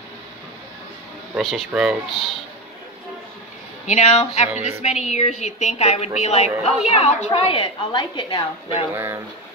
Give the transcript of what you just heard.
Brussels sprouts. You know, after this many years, you'd think I would be like, oh yeah, I'll try it. I'll like it now. Leg of lamb.